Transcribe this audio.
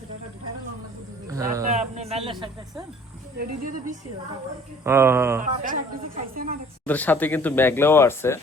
হ্যাঁ। আপনি নাইলে শাক দেখছেন? হ্যাঁ। ওদের সাথে কিন্তু মেঘলাও আছে।